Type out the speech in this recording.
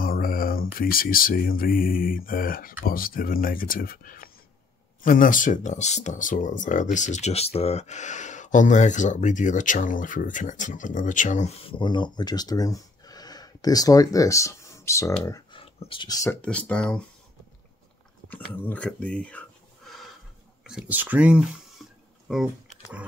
Our VCC and VEE there, positive and negative. And that's it. That's all that's there. This is just on there because that'll be the other channel if we were connecting up another channel or not. We're just doing this like this. So let's just set this down and look at the screen. Oh.